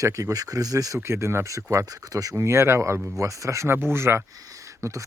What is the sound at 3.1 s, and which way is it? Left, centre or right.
Speech, right.